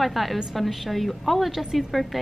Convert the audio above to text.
I thought it was fun to show you all of Jesse's birthday.